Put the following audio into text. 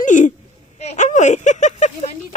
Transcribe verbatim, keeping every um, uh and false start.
Ni. Amboi.